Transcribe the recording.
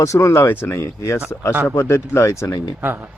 पसरून लावायचं नाहीये, हे अशा पद्धतीत लावायचं नाहीये. हा हा.